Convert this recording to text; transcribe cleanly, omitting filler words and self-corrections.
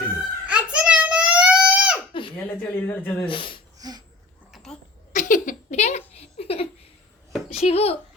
അച്ഛനാണ്. നീയല്ലേ ചെളിയിൽ കളിച്ചത്? ശിവു.